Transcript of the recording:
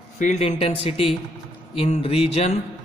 Field intensity in region.